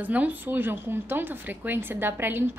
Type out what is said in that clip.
Não sujam com tanta frequência, dá pra limpar.